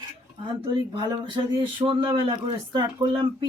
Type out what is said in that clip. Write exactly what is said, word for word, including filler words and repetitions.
আন্তরিক ভালোবাসা দিয়ে সন্ধ্যাবেলা করে স্টার্ট করলাম।